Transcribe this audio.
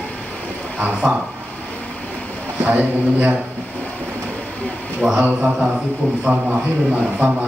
Hafal. Saya ingin melihat wahal fata fikum fama hilman fama.